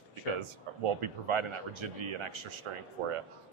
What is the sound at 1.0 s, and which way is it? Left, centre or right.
Speech, right.